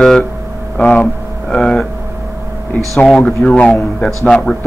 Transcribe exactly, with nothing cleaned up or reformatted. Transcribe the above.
a, um, uh, a song of your own that's not ripped.